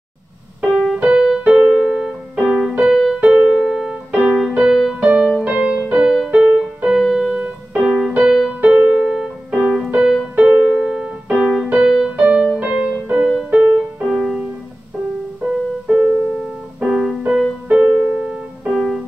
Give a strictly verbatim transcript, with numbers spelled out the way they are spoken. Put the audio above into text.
(no speech)